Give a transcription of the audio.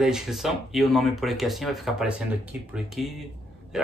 A descrição e o nome por aqui assim vai ficar aparecendo aqui, por aqui.